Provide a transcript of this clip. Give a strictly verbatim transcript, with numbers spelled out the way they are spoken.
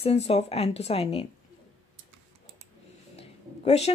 Of anthocyanin. Question.